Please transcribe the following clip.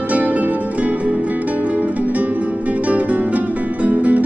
(no speech)